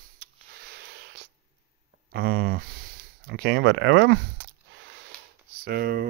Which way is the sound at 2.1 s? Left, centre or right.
Right.